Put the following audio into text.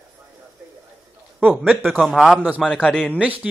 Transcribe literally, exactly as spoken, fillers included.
Oh, mitbekommen haben, dass meine K D nicht die